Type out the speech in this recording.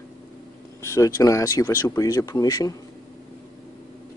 So it's going to ask you for super user permission.